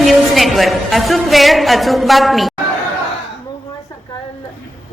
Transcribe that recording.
News network, अचूक वेळ, अचूक बातमी. मोहोळ सकाळ.